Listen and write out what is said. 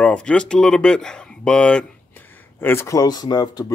Off just a little bit, but it's close enough to